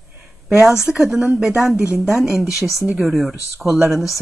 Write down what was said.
Beyazlı kadının beden dilinden endişesini görüyoruz. Kollarını